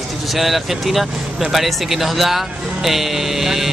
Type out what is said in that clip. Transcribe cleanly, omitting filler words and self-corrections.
Institucional de la Argentina, me parece que nos da